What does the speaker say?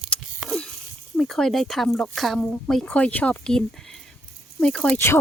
ไม่ค่อยได้ทำหรอกขาหมู ไม่ค่อยชอบกิน ไม่ค่อยชอบ